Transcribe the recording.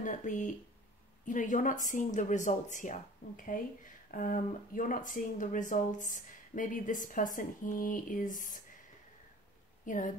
You know, you're not seeing the results here, okay? You're not seeing the results. Maybe this person here is, you know,